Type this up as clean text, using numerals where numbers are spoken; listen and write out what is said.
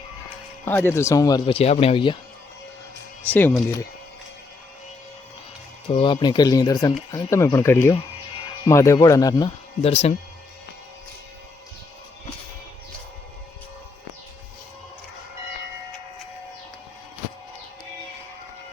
આજે તો સોમવાર, પછી આપણે આવી ગયા શિવ મંદિરે. તો આપણે કરી લઈએ દર્શન અને તમે પણ કરી લ્યો મહાદેવ ભોળાનાથના દર્શન.